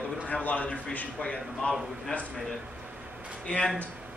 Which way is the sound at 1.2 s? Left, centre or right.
Centre.